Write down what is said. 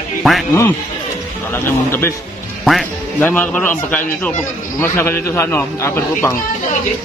Talagang the best. Dahil mga kabaro, ang pagkain dito, pag bumasya ka dito sa ano, Upper Cupang.